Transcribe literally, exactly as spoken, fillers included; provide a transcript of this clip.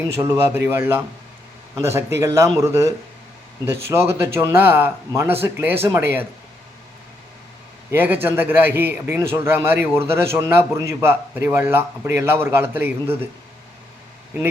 சொல்லுவா பெரியவாள்லாம். அந்த சக்திகள்லாம் உருது. இந்த ஸ்லோகத்தை சொன்னால் மனசு கிளேசம் அடையாது. ஏகச்சந்த கிராகி அப்படின்னு சொல்கிற மாதிரி ஒரு தடவை சொன்னால் புரிஞ்சுப்பா பெரியவாள்லாம். அப்படியெல்லாம் ஒரு காலத்தில் இருந்தது.